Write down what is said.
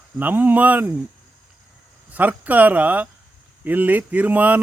ನಮ್ಮ ಸರ್ಕಾರ ಇಲ್ಲಿ ತೀರ್ಮಾನ.